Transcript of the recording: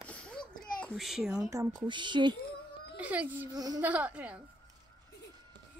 Kusi, on tam kusi. Jakiś pomidorem.